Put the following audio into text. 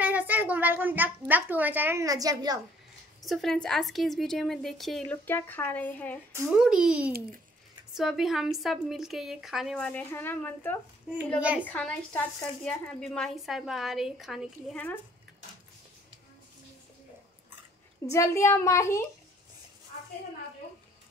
Welcome back to my channel Nazia vlog. So friends, आज की इस वीडियो में देखिए ये लोग क्या खा रहे हैं, मूढ़ी। सो अभी हम सब मिलके ये खाने वाले हैं ना मन, तो ये लोग अभी खाना स्टार्ट कर दिया है। अभी माही साहिबा आ रही है खाने के लिए, है ना। जल्दी आओ माही। आते हैं ना।